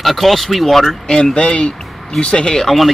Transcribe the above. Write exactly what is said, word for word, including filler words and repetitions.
I call Sweetwater and they, you say, hey, I want to